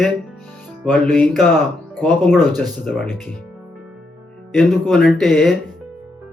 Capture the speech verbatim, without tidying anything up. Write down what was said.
వాళ్ళు ఇంకా కోపం కూడా వచ్చేస్తుంది వాళ్ళకి. ఎందుకు అనంటే.